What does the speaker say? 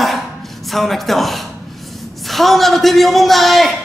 サウナ来たわ。サウナの手火おもんない。